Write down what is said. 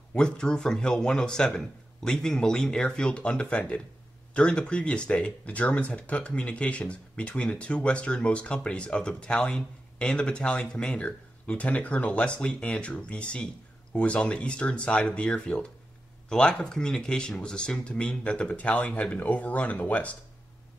Withdrew from Hill 107, leaving Maleme Airfield undefended. During the previous day, the Germans had cut communications between the two westernmost companies of the battalion and the battalion commander, Lieutenant Colonel Leslie Andrew, VC, who was on the eastern side of the airfield. The lack of communication was assumed to mean that the battalion had been overrun in the west.